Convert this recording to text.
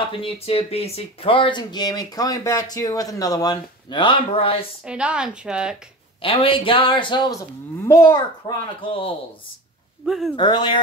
Up in YouTube, BNC Cards and Gaming, coming back to you with another one. Now I'm Bryce. And I'm Chuck. And we got ourselves more Chronicles. Woohoo. Earlier